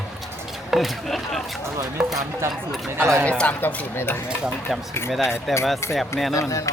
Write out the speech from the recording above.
อร่อยไม่ซ้ำจำสูตรไม่ได้ อร่อยไม่ซ้ำจำสูตรไม่ได้ ไม่ซ้ำจำสูตรไม่ได้ แต่ว่าแซ่บแน่นอน